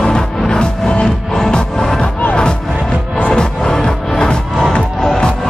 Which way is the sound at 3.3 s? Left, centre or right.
Left.